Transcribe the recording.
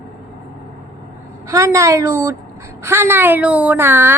ถ้านายรู้นะ